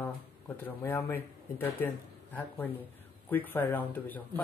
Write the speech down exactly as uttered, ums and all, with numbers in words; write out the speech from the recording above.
Kotro mayamai entertain hak hoini quick fire round to biso.